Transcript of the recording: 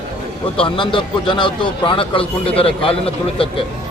ಇವತ್ತು 11ಕ್ಕೂ ಜನ ಇವತ್ತು ಪ್ರಾಣ ಕಳೆದುಕೊಂಡಿದ್ದಾರೆ ಕಾಲಿನ ತುಳಿತಕ್ಕೆ.